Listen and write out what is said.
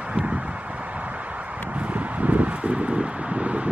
(no speech)